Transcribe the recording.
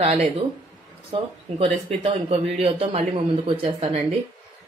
రాలేదు. సో ఇంకో రెసిపీతో ఇంకో వీడియోతో మళ్ళీ మీ ముందుకు వచ్చేస్తానండి.